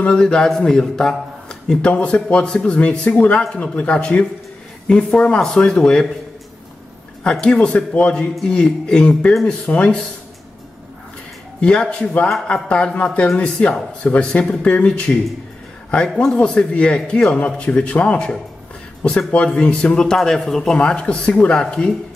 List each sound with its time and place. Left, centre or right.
0.0 s a man's voice: centre
7.2 s a man's voice: centre
11.6 s a man's voice: centre
20.2 s a man's voice: centre